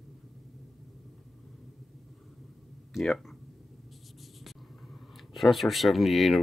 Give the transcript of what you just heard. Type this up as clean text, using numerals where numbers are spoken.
Yep. So that's our 78